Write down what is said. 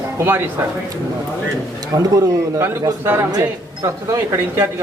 కుమారి sir. Kandukur. Kandukur sir. ఆమె ప్రస్తుతం ఇక్కడ ఇన్ఛార్జిగా.